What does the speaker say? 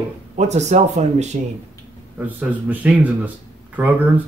What's a cell phone machine? There's machines in the Kroger.